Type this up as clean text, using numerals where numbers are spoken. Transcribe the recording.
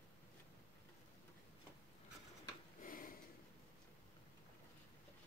(no speech)